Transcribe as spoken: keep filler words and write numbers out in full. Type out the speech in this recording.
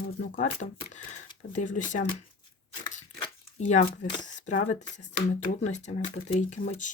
Одну карту, подивлюся, як ви справитеся з цими трудностями по трійки мечів.